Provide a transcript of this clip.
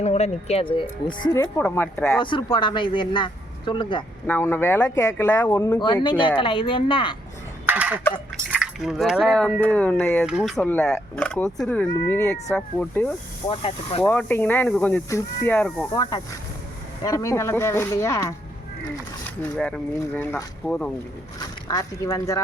கூட நிற்காது. உசுரே போட மாட்ற. கொசுறு போடாம இது என்ன சொல்லுங்க. நான் உன்னை விலை கேட்கல, ஒன்றும் கேட்கல. ஒன்றும் கேட்கல. இது என்ன? உன் விலை வந்து உன்னை எதுவும் சொல்ல. கொசுறு ரெண்டு மீன் எக்ஸ்ட்ரா போட்டு போட்டாச்சு. போட்டிங்கன்னா எனக்கு கொஞ்சம் திருப்தியாக இருக்கும். போட்டாச்சு. வேற மீன் எல்லாம் தேவையில்லையா? வேற மீன் வேண்டாம், போதும் உங்களுக்கு. ஆர்த்திக்கு வஞ்சரம்.